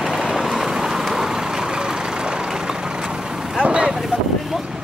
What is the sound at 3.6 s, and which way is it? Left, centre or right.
Vehicle, right.